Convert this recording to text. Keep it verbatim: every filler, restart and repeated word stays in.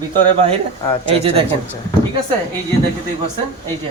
ভিতরে বাইরে। এই যে আচ্ছা, আচ্ছা, দেখেন, আচ্ছা। ঠিক আছে, এই যে দেখতেই পাচ্ছেন, এই যে।